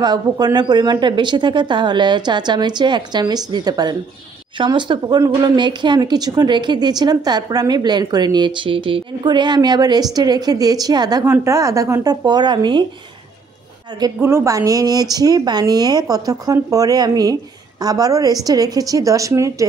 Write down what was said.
বা উপকরণের পরিমাণটা বেশি থাকে তাহলে চা চামচে 1 চামচ দিতে পারেন। সমস্ত উপকরণগুলো মেখে আমি কিছুক্ষণ রেখে দিয়েছিলাম, তারপর আমি ব্লেন্ড করে নিয়েছি। ব্লেন্ড করে আমি আবার রেস্টে রেখে দিয়েছি আধা ঘন্টা। আধা ঘন্টা পর আমি টার্গেটগুলো বানিয়ে নিয়েছি। বানিয়ে কতক্ষণ পরে আমি আবারও রেস্টে রেখেছি 10 মিনিট।